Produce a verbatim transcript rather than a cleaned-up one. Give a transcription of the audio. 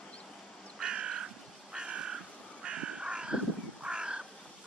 (no speech)